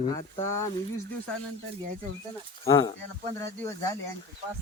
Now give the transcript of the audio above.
आता आम्ही 20 दिवसानंतर घ्यायचं होतं ना, त्याला 15 दिवस झाले आणि 5.